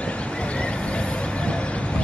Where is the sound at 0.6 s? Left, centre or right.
Left.